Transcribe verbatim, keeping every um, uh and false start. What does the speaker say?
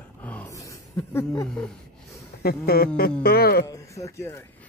Oh. Mm. Mm. Oh, fuck yeah.